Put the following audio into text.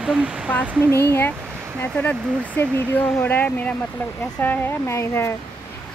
एकदम पास में नहीं है, मैं थोड़ा दूर से वीडियो हो रहा है मेरा, मतलब ऐसा है मैं इधर।